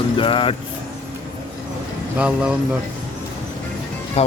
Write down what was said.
14. Vallahi 14.